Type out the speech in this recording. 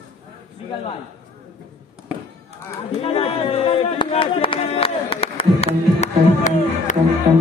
ঠিক আছে ভাই, ঠিক আছে, ঠিক আছে।